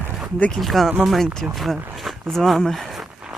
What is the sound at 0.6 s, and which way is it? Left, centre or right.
Speech, centre.